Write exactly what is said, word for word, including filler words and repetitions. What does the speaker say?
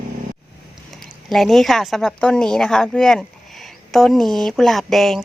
และนี่ค่ะสำหรับต้นนี้นะคะเพื่อน ต้นนี้กุหลาบแดง